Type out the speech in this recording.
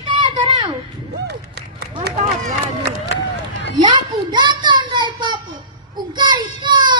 Torau. Mantap. Yaku datang dari Papua, ungkari.